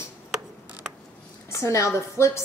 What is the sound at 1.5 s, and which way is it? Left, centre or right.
Speech, left.